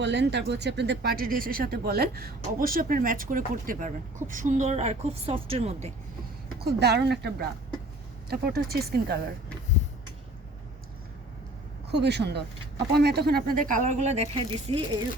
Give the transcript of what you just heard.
বলেন, তারপর হচ্ছে আপনাদের পার্টি ড্রেসের সাথে বলেন, অবশ্যই আপনার ম্যাচ করে পরতে পারবেন। খুব সুন্দর আর খুব সফটের মধ্যে খুব দারুণ একটা ব্রা। তারপর ওটা হচ্ছে স্কিন কালার, খুবই সুন্দর। আপু, আমি এতক্ষণ আপনাদের কালারগুলো দেখাই দিছি। এই।